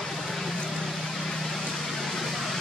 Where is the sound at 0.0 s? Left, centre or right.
Centre.